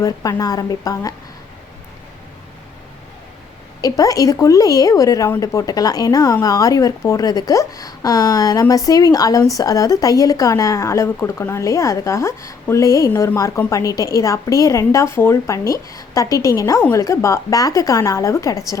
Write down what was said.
Work பண்ண ஆரம்பிப்பாங்க. இப்போ இதுக்குள்ளேயே ஒரு ரவுண்டு போட்டுக்கலாம். ஏன்னா அவங்க ஆரி ஒர்க் போடுறதுக்கு நம்ம சேவிங் அலவன்ஸ், அதாவது தையலுக்கான அளவு கொடுக்கணும் இல்லையா, அதுக்காக உள்ளேயே இன்னொரு மார்க்கும் பண்ணிட்டேன். இதை அப்படியே ரெண்டாக ஃபோல்ட் பண்ணி தட்டிட்டிங்கன்னா உங்களுக்கு பேக்குக்கான அளவு கிடச்சிரும்.